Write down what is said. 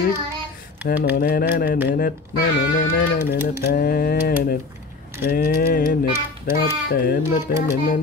Nano nenet nenet nenet nenet nenet nenet.